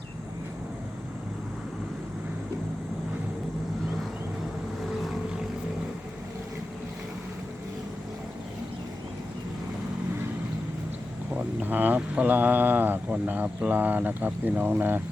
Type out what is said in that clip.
คนหาปลาคนหาปลานะครับพี่น้องนะ